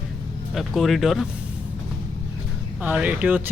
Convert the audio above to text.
Corridor. আর এটি হচ্ছে।